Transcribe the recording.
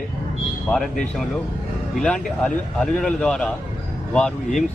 భారతదేశంలో ఇలాంటి అలుజడల ద్వారా వారు ఏం